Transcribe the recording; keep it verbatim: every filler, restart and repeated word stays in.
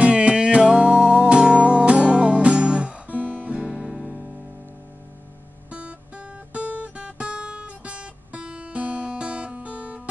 よ。